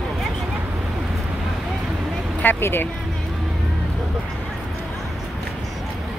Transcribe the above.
Happy deh.